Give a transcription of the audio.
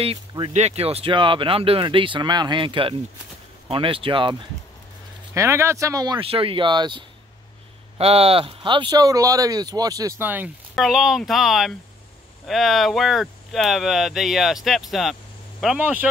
Ridiculous job, and I'm doing a decent amount of hand cutting on this job. And I got something I want to show you guys. I've showed a lot of you that's watched this thing for a long time where the step stump, but I'm going to show